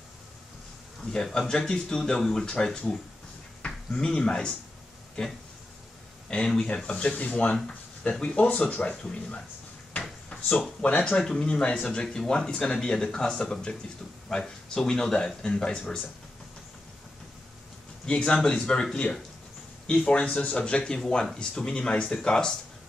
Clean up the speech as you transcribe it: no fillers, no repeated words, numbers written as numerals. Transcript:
We have objective 2 that we will try to minimize, okay? And we have objective 1 that we also try to minimize. So when I try to minimize objective 1, it's going to be at the cost of objective 2, right? So we know that, and vice versa. The example is very clear. If, for instance, objective 1 is to minimize the cost,